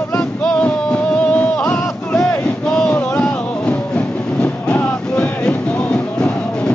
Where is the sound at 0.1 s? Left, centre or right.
Left.